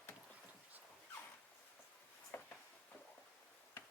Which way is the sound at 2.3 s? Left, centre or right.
Left.